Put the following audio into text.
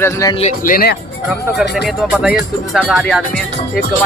लेने, और हम तो करते नहीं है, तुम्हें पता ही है शुद्ध शाकाहारी आदमी है। एक।